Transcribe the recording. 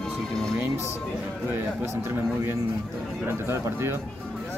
Los últimos games pude sentirme muy bien durante todo el partido.